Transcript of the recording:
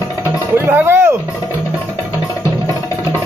वही भागो।